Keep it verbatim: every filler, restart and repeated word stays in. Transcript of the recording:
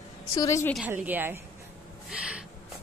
सूरज भी ढल गया है।